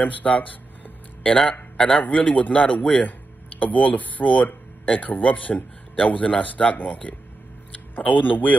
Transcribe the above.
Stocks, and I really was not aware of all the fraud and corruption that was in our stock market. I wasn't aware.